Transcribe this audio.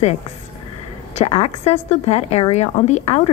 6. To access the pet area on the outer